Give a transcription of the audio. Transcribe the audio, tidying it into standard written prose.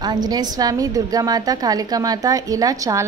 ఆంజనేయ స్వామి, దుర్గామాత, కాళికామాత ఇలా చాలా.